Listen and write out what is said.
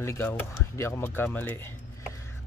Ligaw, hindi ako magkamali.